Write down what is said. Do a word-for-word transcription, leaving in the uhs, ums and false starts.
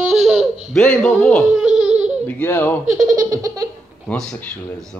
Bem, vovô. Miguel. Nossa, que chulezão.